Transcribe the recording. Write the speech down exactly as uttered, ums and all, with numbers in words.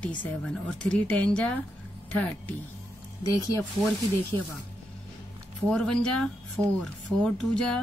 Seven और three ten जा thirty. देखिए अब फोर की देखिए अब आप, फोर वन जा four, four to जा।